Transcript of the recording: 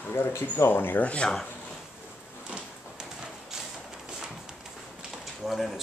We got to keep going here. Yeah. So. Come on in and